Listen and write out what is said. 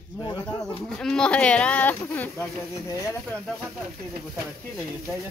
Moderado. Moderado. Porque dice, ella les preguntó cuánto si le gustaba el chile y ustedes ya